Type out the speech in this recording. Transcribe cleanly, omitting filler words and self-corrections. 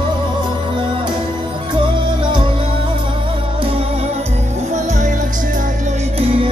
כל העולם, ובלילה כשאת לא איתי.